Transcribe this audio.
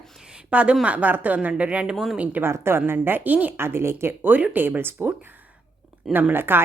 അപ്പോൾ അതും വറുത്ത് വന്നിട്ടുണ്ട്, ഒരു 2-3 മിനിറ്റ് വറുത്ത് വന്നിട്ടുണ്ട്. ഇനി അതിലേക്ക് 1 ടേബിൾ സ്പൂൺ നമ്മൾ